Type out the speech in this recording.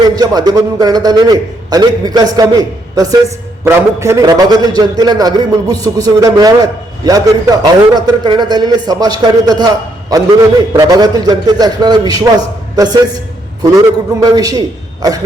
यांच्या माध्यमातून करण्यात आलेले अनेक विकास कामे तसेच प्रामुख्याने प्रभागातील जनतेला नागरिक मूलभूत सुखसुविधा मिळाव्यात याकरिता अहोरात्र करण्यात आलेले समाजकार्य तथा आंदोलने, प्रभागातील जनतेचा असणारा विश्वास तसेच फुलोरे कुटुंबाविषयी असणारा.